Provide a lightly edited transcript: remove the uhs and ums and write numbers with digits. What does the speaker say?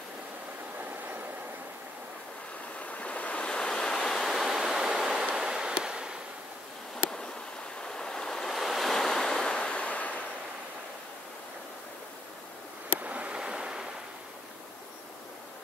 (no speech)